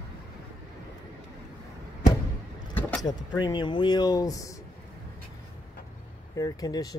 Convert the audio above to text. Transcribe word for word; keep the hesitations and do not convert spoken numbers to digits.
It's got the premium wheels, air conditioning.